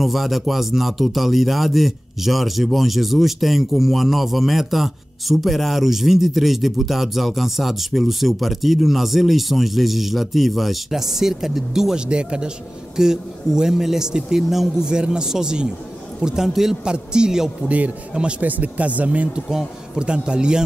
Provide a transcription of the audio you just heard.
Renovada quase na totalidade, Jorge Bom Jesus tem como a nova meta superar os 23 deputados alcançados pelo seu partido nas eleições legislativas. Há cerca de 2 décadas que o MLSTP não governa sozinho. Portanto, ele partilha o poder, é uma espécie de casamento com, portanto, aliança.